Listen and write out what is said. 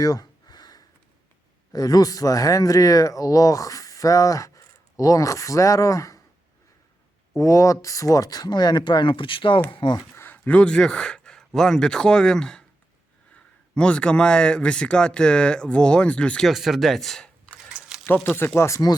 Людства Генрі Лонгфелло Уодсворт. Ну, я неправильно прочитав. О, Людвіг Ван Бетховен. Музика має висікати вогонь з людських сердець. Тобто це клас музики.